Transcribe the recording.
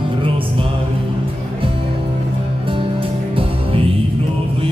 Rosmarie. Bleib noch.